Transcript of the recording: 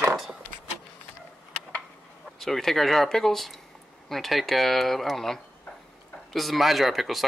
So we take our jar of pickles. We're going to take, I don't know. This is my jar of pickles, so